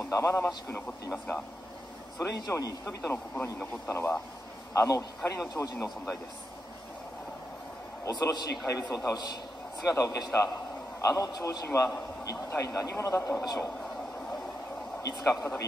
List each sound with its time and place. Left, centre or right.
0.0 s speech: left
1.1 s speech: centre
2.1 s a man's voice: left
4.7 s a man's voice: left
5.5 s a man's voice: left
8.0 s a man's voice: left
8.6 s a man's voice: left
15.0 s a man's voice: left